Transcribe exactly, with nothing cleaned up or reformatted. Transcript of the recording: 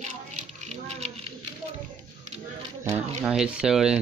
Đấy, nó hết sơ lên.